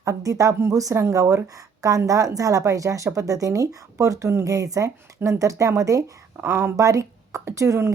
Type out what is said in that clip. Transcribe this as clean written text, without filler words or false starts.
अगदी तांबूस रंगावर कांदा झाला पाहिजे अशा पद्धतीने परतून घ्यायचा आहे. नंतर त्यामध्ये बारीक चिरून.